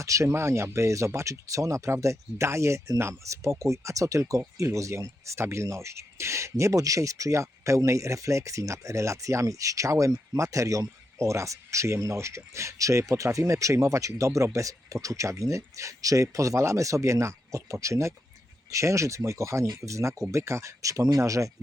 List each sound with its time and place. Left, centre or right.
0.0 s speech: right